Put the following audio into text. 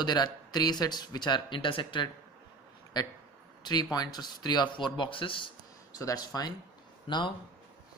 There are three sets which are intersected at 3 points, 3 or 4 boxes, so that's fine. Now